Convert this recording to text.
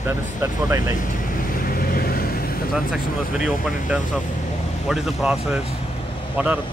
That's what I liked. The transaction was very open in terms of what is the process, what are